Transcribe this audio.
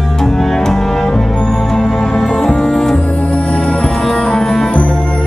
(no speech)